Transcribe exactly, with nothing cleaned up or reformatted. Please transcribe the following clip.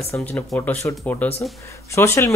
సంబంధించిన photoshoot photos social.